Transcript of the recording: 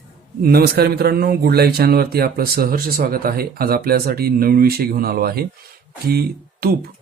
नमस्कार मित्रांनो, good life चॅनलवरती आपलं सहर्ष स्वागत आहे. आज आपल्यासाठी नवीन विषय घेऊन आलो आहे की तूप.